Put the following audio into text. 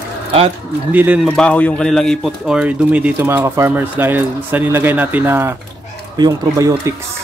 At hindi rin mabaho yung kanilang ipot or dumi dito mga ka-farmers dahil sa nilagay natin na yung probiotics.